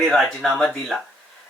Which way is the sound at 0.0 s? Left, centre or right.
Centre.